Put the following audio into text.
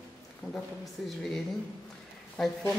Então dá pra vocês verem. Aí